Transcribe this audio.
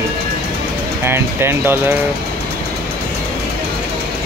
And $10.